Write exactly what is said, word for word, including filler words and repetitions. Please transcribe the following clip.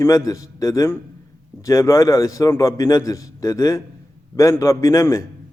Kimedir dedim. Cebrail aleyhisselam Rabbinedir dedi. Ben Rabbine mi?